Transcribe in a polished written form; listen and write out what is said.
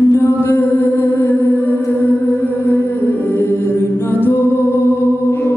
እንደ አገር እናቶ።